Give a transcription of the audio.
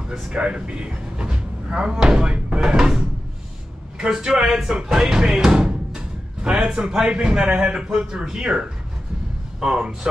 This guy to be. Probably like this. Because too, I had some piping. I had some piping that I had to put through here. So.